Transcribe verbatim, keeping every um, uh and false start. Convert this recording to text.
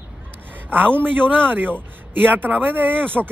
A un millonario, y a través de eso.